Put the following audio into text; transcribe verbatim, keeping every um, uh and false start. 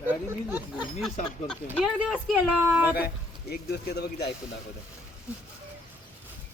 गाडी मी धुतली, मी साफ करतोय. एक दिवस केलं. मग काय, एक दिवस ते बघ किती ऐकून दाखवतो.